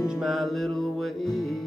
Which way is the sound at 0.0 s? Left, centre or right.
Centre.